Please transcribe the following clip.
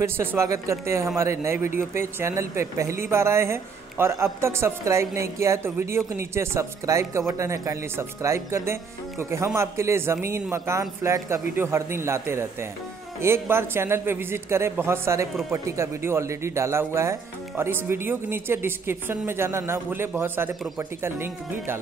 फिर से स्वागत करते हैं हमारे नए वीडियो पे। चैनल पे पहली बार आए हैं और अब तक सब्सक्राइब नहीं किया है तो वीडियो के नीचे सब्सक्राइब का बटन है, काइंडली सब्सक्राइब कर दें, क्योंकि हम आपके लिए ज़मीन, मकान, फ्लैट का वीडियो हर दिन लाते रहते हैं। एक बार चैनल पे विजिट करें, बहुत सारे प्रॉपर्टी का वीडियो ऑलरेडी डाला हुआ है और इस वीडियो के नीचे डिस्क्रिप्शन में जाना ना भूले, बहुत सारे प्रॉपर्टी का लिंक भी डाला।